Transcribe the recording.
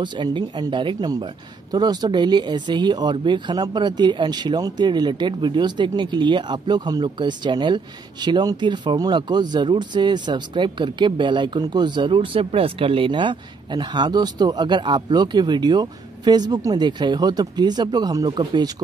Ending and direct number. तो दोस्तों daily ऐसे ही और भी खानापारा तीर एंड शिलोंग तीर रिलेटेड वीडियोस देखने के लिए आप लोग हम लोग का इस चैनल शिलोंग तीर फार्मूला को ज़रूर से सब्सक्राइब करके बेल आइकन को ज़रूर से प्रेस कर लेना। एंड हाँ दोस्तों, अगर आप लोग ये वीडियो फेसबुक में देख रहे हो तो प्लीज़ आप लोग हम लोग का पेज को।